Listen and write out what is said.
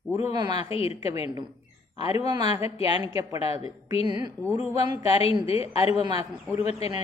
உருவமாக இருக்க வேண்டும். அருவமாக தியானிக்கப்படாது. பின் உருவம் கரைந்து அருவமாகும். உருவத்தை.